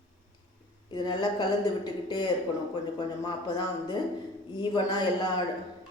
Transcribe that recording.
இது நல்லா கலந்து விட்டுக்கிட்டே இருக்கணும் கொஞ்சம் கொஞ்சமாக. அப்போ தான் வந்து ஈவனாக எல்லா.